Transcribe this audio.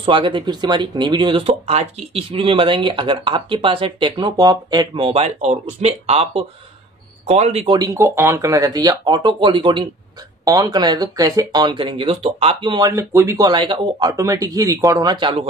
स्वागत है फिर से हमारी एक नई वीडियो में। दोस्तों आज की इस वीडियो में बताएंगे अगर आपके पास है techno pop 8 mobile और उसमें आप कॉल रिकॉर्डिंग को ऑन करना चाहते हैं या auto call recording on करना चाहते हैं तो कैसे ऑन करेंगे। दोस्तों आपके मोबाइल में कोई भी कॉल आएगा वो ऑटोमेटिक ही रिकॉर्ड होना चालू हो।